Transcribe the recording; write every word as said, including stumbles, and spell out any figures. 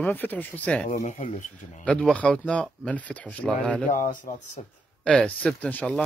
ما نفتحوش حسين. غدوه ما نحلوش الجمعة. غدوه خوتنا ما نفتحوش، الله غالب. صلاة السبت. آه السبت ان شاء الله.